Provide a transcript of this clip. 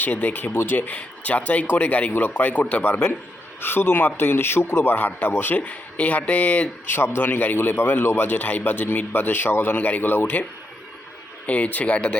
দেখে বুঝে যাচাই করে গাড়িগুলো ক্রয় করতে পারবেন। শুধুমাত্র কিন্তু শুক্রবার হাটটা বসে। এই হাটে সব ধরনের গাড়িগুলো পাবেন, low budget, high budget, mid budget, সকল ধরনের গাড়িগুলো উঠে। এই হচ্ছে গাড়িটা।